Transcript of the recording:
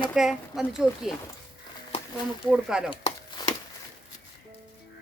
ഒക്കെ വന്ന് ചോദിക്കേ, അപ്പോൾ നമുക്ക് കൊടുക്കാമല്ലോ.